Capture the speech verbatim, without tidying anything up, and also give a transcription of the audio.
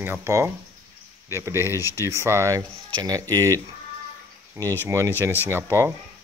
Singapore daripada H D lima, Channel lapan. Ni semua ni channel Singapore.